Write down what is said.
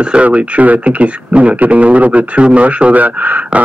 Necessarily true. I think he's, getting a little bit too emotional about.